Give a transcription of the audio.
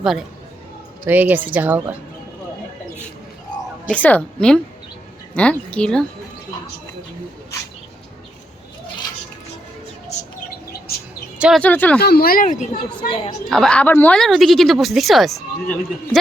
পারে। তো হয়ে গেছে, যা হোক। দেখছো মিম? হ্যাঁ, কি হলো? চলো চলো চলো। ময়লার ওদিকে পড়ছে। আবার আবার ময়লার ওদিকে কিন্তু পড়ছে, দেখছস?